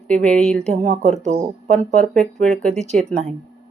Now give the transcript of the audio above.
वेळ येईल तेव्हा करतो, पण परफेक्ट वेळ कधीच येत नाही.